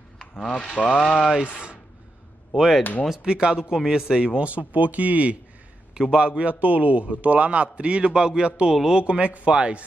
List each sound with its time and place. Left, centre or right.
0.7 s speech: left
1.0 s speech: centre
1.3 s a man's voice: centre
2.5 s speech: centre
2.8 s speech: left
3.1 s speech: centre
4.4 s a man's voice: right